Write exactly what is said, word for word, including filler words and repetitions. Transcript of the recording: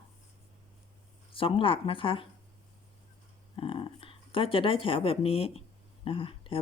สองหลักนะคะ ก็จะได้แถวแบบนี้ นะคะแถว